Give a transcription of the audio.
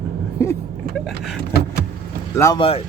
Laban.